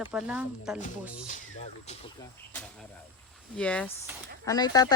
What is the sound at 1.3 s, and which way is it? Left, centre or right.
Speech, centre.